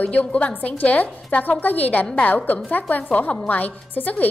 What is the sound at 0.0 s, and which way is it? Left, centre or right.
A woman's voice, left.